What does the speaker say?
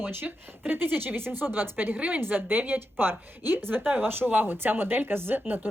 Жіночих 3825 гривень за 9 пар. І звертаю вашу увагу, ця моделька з натуральним.